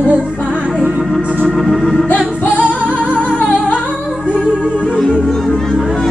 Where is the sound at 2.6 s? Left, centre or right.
Right.